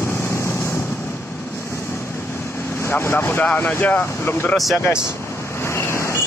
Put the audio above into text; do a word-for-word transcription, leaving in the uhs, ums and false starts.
Ya mudah-mudahan aja belum deres ya guys.